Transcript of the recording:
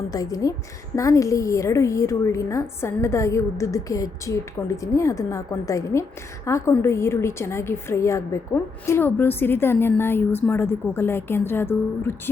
ಇದ್ದೀನಿ. ನಾನಿಲ್ಲಿ 2 ಈರುಳ್ಳಿನ ಸಣ್ಣದಾಗಿ ಉದ್ದುದ್ದಕ್ಕೆ ಹೆಚ್ಚಿ ಇಟ್ಕೊಂಡಿದ್ದೀನಿ, ಅದನ್ನು ಹಾಕ್ಕೊತಾ ಇದ್ದೀನಿ. ಹಾಕ್ಕೊಂಡು ಈರುಳ್ಳಿ ಚೆನ್ನಾಗಿ ಫ್ರೈ ಆಗಬೇಕು. ಕೆಲವೊಬ್ಬರು ಸಿರಿಧಾನ್ಯನ ಯೂಸ್ ಮಾಡೋದಕ್ಕೆ ಹೋಗಲ್ಲ, ಯಾಕೆಂದರೆ ಅದು ರುಚಿ.